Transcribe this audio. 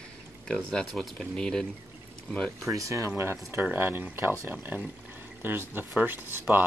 because that's what's been needed. But pretty soon I'm going to have to start adding calcium. And there's the first spot.